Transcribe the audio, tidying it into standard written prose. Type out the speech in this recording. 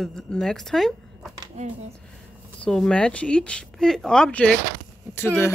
Next time. So match each object to the.